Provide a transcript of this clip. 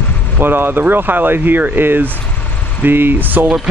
But the real highlight here is the solar